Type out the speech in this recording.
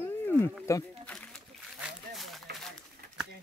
Ekdom.